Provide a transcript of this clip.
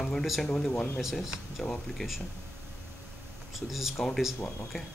I'm going to send only one message, Java application. So this is count is 1. Okay.